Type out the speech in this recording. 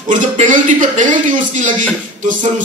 और जब पेनल्टी पे पेनल्टी उसकी लगी तो सर।